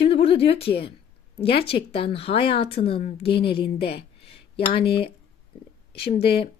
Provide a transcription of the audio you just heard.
Şimdi burada diyor ki gerçekten hayatının genelinde, yani şimdi.